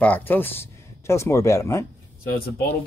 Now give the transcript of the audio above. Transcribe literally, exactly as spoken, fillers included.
Spark. Tell us, tell us more about it, mate. So it's a bottle.